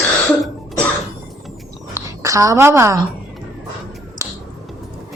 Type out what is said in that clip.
খা বাবা।